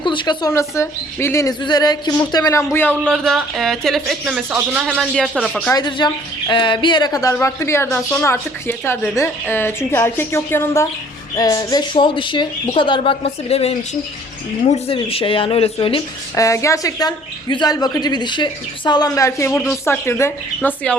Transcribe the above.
Kuluçka sonrası bildiğiniz üzere ki muhtemelen bu yavruları da telef etmemesi adına hemen diğer tarafa kaydıracağım. Bir yere kadar baktı, bir yerden sonra artık yeter dedi. Çünkü erkek yok yanında. Ve şov dişi bu kadar bakması bile benim için mucizevi bir şey yani, öyle söyleyeyim. Gerçekten güzel bakıcı bir dişi. Sağlam bir erkeğe vurduğunuz takdirde nasıl yavru